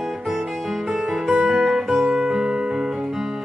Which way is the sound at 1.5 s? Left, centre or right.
Centre.